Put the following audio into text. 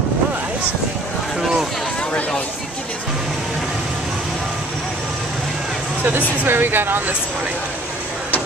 Oh, ice cream. Cool. So this is where we got on this morning.